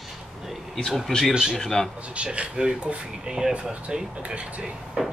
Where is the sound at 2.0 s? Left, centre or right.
Right.